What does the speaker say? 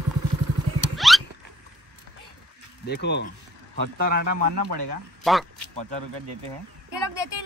देखो 70 आटा मारना पड़ेगा, 50 रुपया देते हैं। ये लोग देते।